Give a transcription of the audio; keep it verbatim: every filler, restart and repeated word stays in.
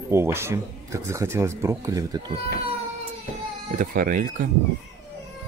Овощи. Так захотелось брокколи вот эту вот. Это форелька.